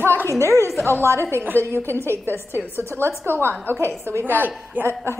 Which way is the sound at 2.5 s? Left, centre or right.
Right.